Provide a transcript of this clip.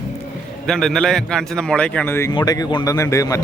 ഇതുണ്ട്, ഇന്നലെ കാണിച്ച മുളയൊക്കെയാണ് ഇത് ഇങ്ങോട്ടേക്ക് കൊണ്ടുവന്നിട്ടുണ്ട്.